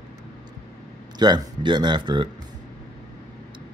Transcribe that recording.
Okay, getting after it.